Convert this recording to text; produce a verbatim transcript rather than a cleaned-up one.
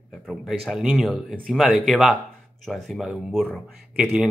Le preguntáis al niño encima de qué va, pues va encima de un burro. ¿Qué tienen?